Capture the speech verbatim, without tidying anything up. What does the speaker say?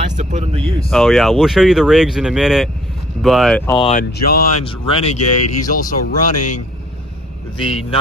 Nice to put them to use. Oh yeah, we'll show you the rigs in a minute, but on John's Renegade, he's also running the